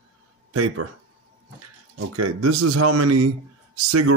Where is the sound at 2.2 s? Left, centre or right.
Right.